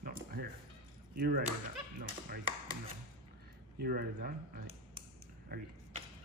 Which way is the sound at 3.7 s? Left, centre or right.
Right.